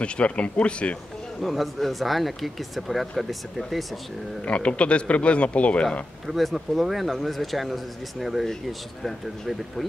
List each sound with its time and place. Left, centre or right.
0.0 s speech: left
1.4 s speech: centre
4.5 s a man's voice: left
6.2 s speech: centre